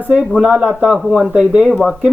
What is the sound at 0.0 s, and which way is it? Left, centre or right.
Speech, right.